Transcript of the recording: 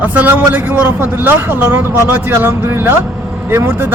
আসসালামু আলাইকুম রহমতুল্লাহ। আল্লাহর রহমতে ভালো আছি আলহামদুলিল্লাহ। এই মুহূর্তে।